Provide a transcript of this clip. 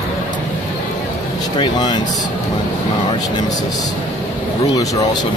Straight lines, my arch nemesis. Rulers are also